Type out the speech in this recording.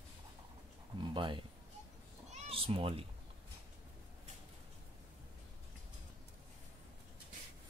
By small e.